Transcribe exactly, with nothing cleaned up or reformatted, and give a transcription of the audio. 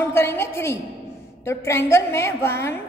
करेंगे थ्री। तो ट्रायंगल में वन।